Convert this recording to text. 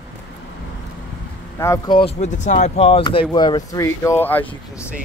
Now, of course, with the Type R's, they were a three-door, as you can see.